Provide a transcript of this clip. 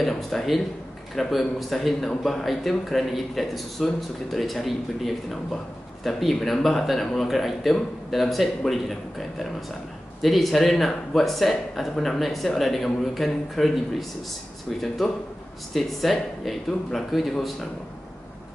Adalah mustahil. Kenapa mustahil nak ubah item? Kerana ia tidak tersusun, so kita tak boleh cari benda yang kita nak ubah. Tetapi menambah atau nak mengeluarkan item dalam set boleh dilakukan, tak ada masalah. Jadi cara nak buat set ataupun nak menaik set adalah dengan menggunakan curly braces. Sebagai contoh, state set iaitu Melaka, Johor, Selangor.